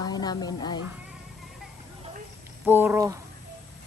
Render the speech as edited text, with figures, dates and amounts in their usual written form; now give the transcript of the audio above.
Bahay namin ay puro.